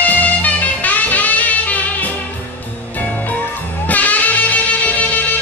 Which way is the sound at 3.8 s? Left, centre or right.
Left.